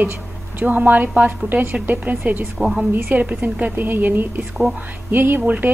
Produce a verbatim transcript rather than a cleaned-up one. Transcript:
जो हमारे पास potential difference है, जिसको हम वी से रिप्रेजेंट करते हैं, यानी इसको यही वोल्टेज।